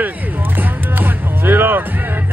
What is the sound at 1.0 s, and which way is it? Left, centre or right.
Music, right.